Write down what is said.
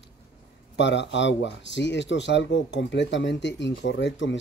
para agua. Sí, esto es algo completamente incorrecto, mis